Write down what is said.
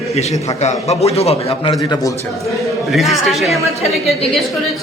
এসে থাকা বা বৈধভাবে আপনারা যেটা বলছেন রেজিস্ট্রেশন। আমি আমার ছেলেকে জিজ্ঞেস করেছি।